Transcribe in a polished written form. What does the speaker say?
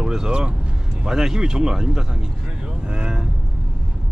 그래서 마냥 힘이 좋은 건 아닙니다, 사장님. 그러죠. 예.